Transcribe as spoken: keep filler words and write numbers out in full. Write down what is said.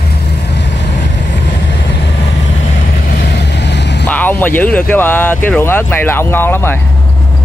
Mà ông mà giữ được cái cái ruộng ớt này là ông ngon lắm rồi.